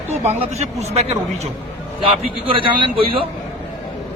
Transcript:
তো বাংলাদেশে পুশব্যাকের অভিযোগ। আপনি কি করে জানলেন বৈধ?